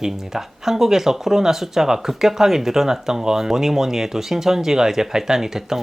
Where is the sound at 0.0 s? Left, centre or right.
Centre.